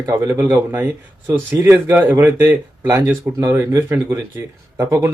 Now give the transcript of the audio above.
అవైలబుల్గా ఉన్నాయి. సో సీరియస్గా ఎవరైతే ప్లాన్ చేసుకుంటున్నారో ఇన్వెస్ట్మెంట్ గురించి తప్పకుండా.